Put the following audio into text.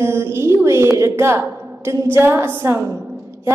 í we rvgaq døngjá vsvng